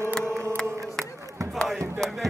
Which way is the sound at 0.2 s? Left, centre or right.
Right.